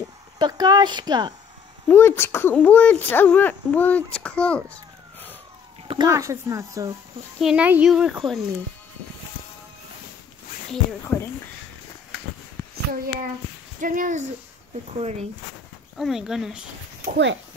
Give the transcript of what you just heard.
Bakashka. Well, it's closed. Gosh, it's not so close. Here, now you record me. He's recording. So yeah, Junior is recording. Oh my goodness. Quit.